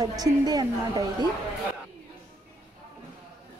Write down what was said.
చిందే అన్నమాట ఇది.